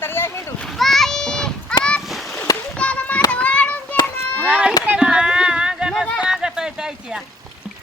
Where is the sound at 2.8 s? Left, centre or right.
Centre.